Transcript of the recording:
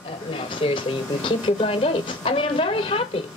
No, seriously, you can keep your blind dates. I mean, I'm very happy.